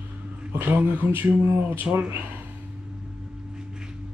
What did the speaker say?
Og klokken er kun 20 minutter over 12.